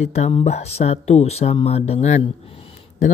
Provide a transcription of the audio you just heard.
Ditambah 1 sama dengan.